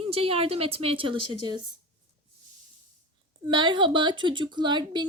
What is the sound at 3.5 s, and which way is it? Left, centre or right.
A woman's voice, centre.